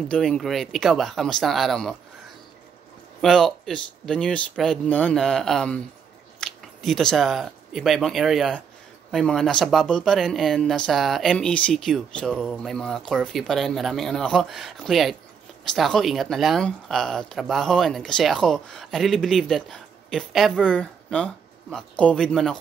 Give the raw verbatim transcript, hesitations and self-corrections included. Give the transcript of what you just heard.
Doing great. Ikaw ba? Kamusta ang araw mo? Well, is the news spread, no, na um, dito sa iba-ibang area, may mga nasa bubble pa rin and nasa M E C Q. So, may mga curfew pa rin. Maraming ano ako. Actually, I, basta ako, ingat na lang, uh, trabaho. And then kasi ako, I really believe that if ever, no, ma-COVID man ako,